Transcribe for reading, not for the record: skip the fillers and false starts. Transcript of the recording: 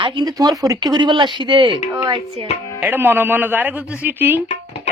আঁই কিন্তু তোঁয়ার ফরীক্ষা গরিবাল্লা আইস্যি দে। ও আচ্ছা। এডে মনে মনে যারে খুঁজতে চিটিং,